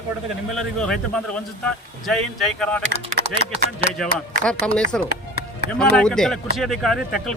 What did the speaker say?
ಕೊಡೋದಕ್ಕೆ ನಿಮ್ಮೆಲ್ಲರಿಗೂ ರೈತ ಬಾಂಧವರು ವಂದಿಸುತ್ತಾ, ಜೈ ಹಿಂದ್, ಜೈ ಕರ್ನಾಟಕ, ಜೈ ಕಿಸಾನ್, ಜೈ ಜವಾನ್. ಸರ್, ತಮ್ಮ ಹೆಸರು? ತಮ್ಮ ಹುದ್ದೆ? ಕೃಷಿ ಅಧಿಕಾರಿ, ತೆಕ್ಕಲ್.